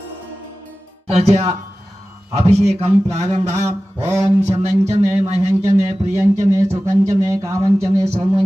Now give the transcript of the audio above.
అభిషేకం ప్రారంభ. ఓం శమంచ మే మహ్యంచ మే ప్రియంచ మే సుఖంచ మే కామంచ మే సోమం.